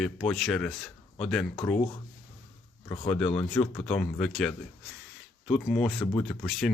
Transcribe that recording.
По через один круг проходить ланцюг, потім викидаю. Тут мусить бути постійно.